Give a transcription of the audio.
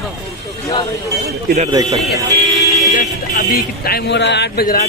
इधर देख सकते हैं। जस्ट अभी टाइम हो रहा है 8 बज रहा है।